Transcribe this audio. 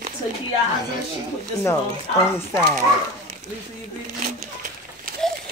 To Kiaza, she put this one on top. No, on his side. Lisa, you video?